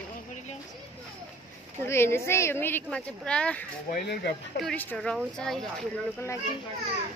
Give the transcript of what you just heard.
लु हेर्नुहोस् है, यो मिरिकमा चाहिँ पुरा टुरिस्टहरू आउँछ घुम्नुको लागि।